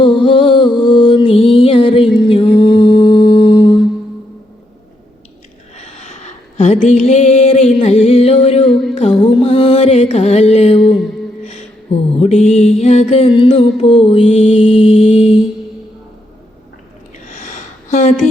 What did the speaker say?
നീയറിഞ്ഞോ? അതിലേറെ നല്ലൊരു കൗമാരകാലവും ഓടിയകന്നു പോയി.